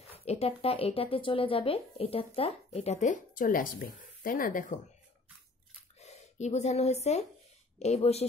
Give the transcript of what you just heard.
এটারটা এটাতে চলে যাবে, এটারটা এটাতে চলে আসবে, তাই না? দেখো কি বোঝানো হয়েছে এই বৈশিষ্ট্য।